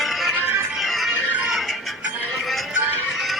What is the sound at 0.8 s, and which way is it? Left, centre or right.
Music, centre.